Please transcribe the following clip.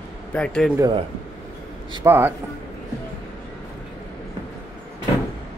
Backed into a spot.